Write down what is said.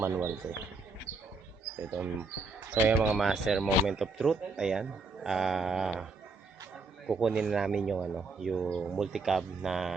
Manual to. So, ito, so ayan mga master, moment of truth. Ayan. Kukunin na namin yung ano, yung multicab na.